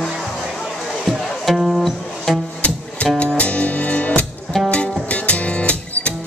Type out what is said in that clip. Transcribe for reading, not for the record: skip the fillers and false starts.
(no speech)